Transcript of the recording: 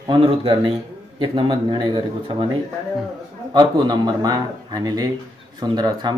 अनुरोध गर्ने एक नम्बर निर्णय गरेको छ भने अर्को नम्बरमा हामीले सुन्दर।